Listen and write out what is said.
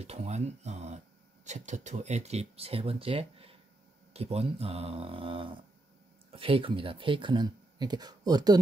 통한 챕터 2 애드립 세 번째 기본 fake입니다. Fake는 이렇게 어떤